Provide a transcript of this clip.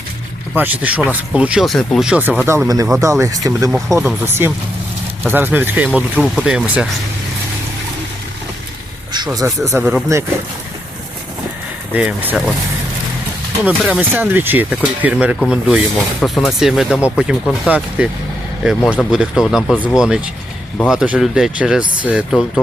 Бачите, що у нас вийшло, не вийшло, вгадали, ми не вгадали з тим димоходом, з усім. А зараз ми відкриємо одну трубу, подивимося, що за виробник. Дивимося. От. Ну, ми беремо і сендвічі такої фірми рекомендуємо. Просто у нас є, ми дамо потім контакти, можна буде, хто нам позвонить. Багато вже людей через то.